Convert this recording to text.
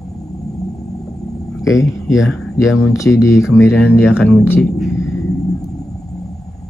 Oke, ya, dia ngunci di kemiringan, dia akan ngunci.